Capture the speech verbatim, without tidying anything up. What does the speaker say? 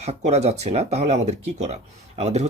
ভাগ করা যাচ্ছে না, তাহলে আমাদের কি করা? আমাদের।